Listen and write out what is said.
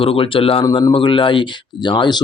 ചൊല്ലാനും നന്മകളിലായി ആയുസ്.